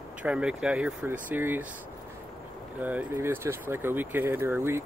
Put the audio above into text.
Try and make it out here for the series. Maybe it's just for like a weekend or a week.